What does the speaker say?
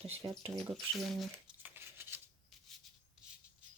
Doświadczył jego przyjemnych.